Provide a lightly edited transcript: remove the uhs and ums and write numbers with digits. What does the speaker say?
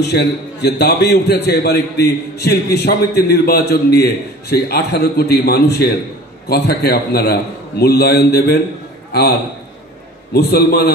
মানুষের যে দাবি উঠেছে এবার একটি শিল্পী সমিতির নির্বাচন নিয়ে, সেই 18 কোটি মানুষের কথাকে আপনারা মূল্যায়ন দেবেন। আর মুসলমান।